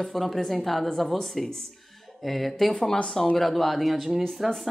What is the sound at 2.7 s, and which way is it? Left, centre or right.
A woman's voice, centre.